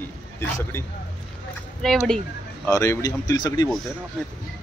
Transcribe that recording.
तिलसकड़ी, रेवड़ी। रेवड़ी, हम तिलसकड़ी बोलते हैं ना अपने।